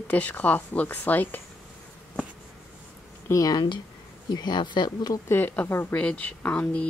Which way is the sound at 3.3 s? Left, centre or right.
Left.